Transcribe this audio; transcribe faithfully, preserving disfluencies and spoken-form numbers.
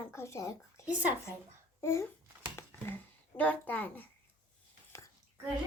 Koşarak. Bir sayfayla. Hı. Dört tane.